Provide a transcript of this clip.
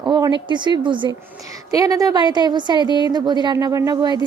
ও অনেক কিছুই বুঝে। তো এখানে তো বাড়িতে আইবো চারিদিকে কিন্তু বদি রান্না বান্না বয়াই।